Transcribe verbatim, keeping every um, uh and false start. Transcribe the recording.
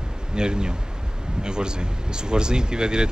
Dinheiro nenhum. Em Varzim. E se o Varzim tiver direito